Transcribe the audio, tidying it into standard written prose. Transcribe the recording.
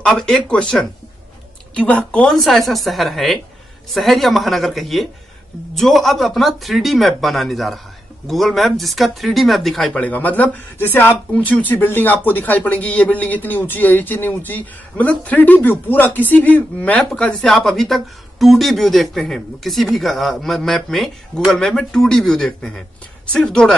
अब एक क्वेश्चन कि वह कौन सा ऐसा शहर है, शहर या महानगर कहिए, जो अब अपना 3D map बनाने जा रहा है। गूगल मैप जिसका 3D map दिखाई पड़ेगा, मतलब जैसे आप ऊंची ऊंची बिल्डिंग आपको दिखाई पड़ेंगी, ये बिल्डिंग इतनी ऊंची है, इतनी ऊंची, मतलब 3D view पूरा किसी भी मैप का। जैसे आप अभी तक 2D view देखते हैं किसी भी मैप में, गूगल मैप में 2D view देखते हैं, सिर्फ दो।